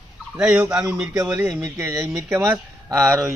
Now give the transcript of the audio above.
যাই হোক, আমি মিরকা বলি, এই মিরকা মাছ আর ওই।